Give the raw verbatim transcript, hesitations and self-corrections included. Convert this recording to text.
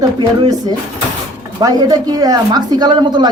একটা পেয়ার রয়েছে ভাই, এটা কি মাক্সি কালারের মতো লাগে?